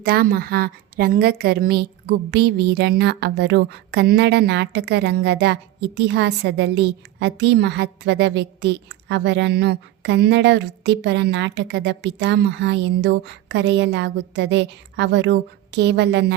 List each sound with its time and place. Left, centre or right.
0.0 s a woman's voice: right